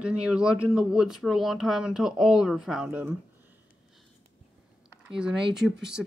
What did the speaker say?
And he was left in the woods for a long time until Oliver found him. He's an A2